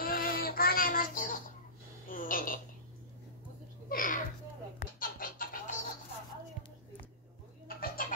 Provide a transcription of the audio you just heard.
Kona.